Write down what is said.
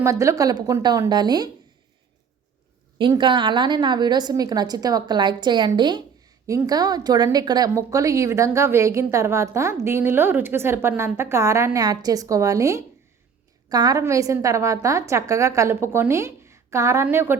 మధ్యలో కలుపుకుంటూ ఉండాలి. ఇంకా అలానే నా వీడియోస్ మీకు నచ్చితే ఒక్క లైక్ చేయండి. ఇంకా చూడండి, ఇక్కడ ముక్కలు ఈ విధంగా వేగిన తర్వాత దీనిలో రుచికి సరిపడినంత కారాన్ని యాడ్ చేసుకోవాలి. కారం వేసిన తర్వాత చక్కగా కలుపుకొని కారాన్ని ఒక